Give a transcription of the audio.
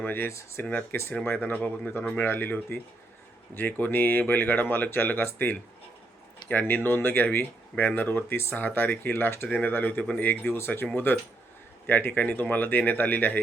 म्हणजेच श्रीनाथ केसरी मैदानाबाबत मित्रांनो मिळालेली होती. जे कोणी बैलगाडा मालक चालक असतील यांनी नोंद घ्यावी. बॅनरवरती 6 तारीख ही लास्ट देण्यात आली होती, पण एक दिवसाची मुदत त्या ठिकाणी तुम्हाला देण्यात आलेली आहे.